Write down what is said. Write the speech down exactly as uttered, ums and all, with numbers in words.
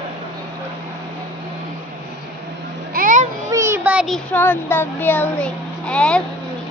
Everybody from the building. Every.